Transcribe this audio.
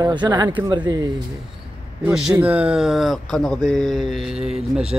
Uca ad nkemmel di Iwa neccin qa-neɣ di lmajal